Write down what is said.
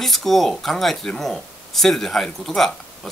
リスクを考えてでもセルで入ることが。